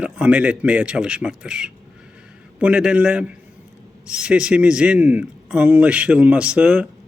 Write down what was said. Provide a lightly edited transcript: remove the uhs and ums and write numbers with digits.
Amel etmeye çalışmaktır. Bu nedenle sesimizin anlaşılması.